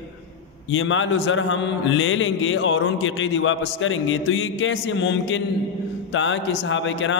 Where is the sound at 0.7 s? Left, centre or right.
Left.